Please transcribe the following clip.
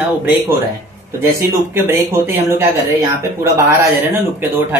वो ब्रेक हो रहा है। तो जैसे ही लूप के ब्रेक होते ही हम लोग क्या कर रहे हैं, यहाँ पे पूरा बाहर आ जा रहे हैं ना लूप के, तो।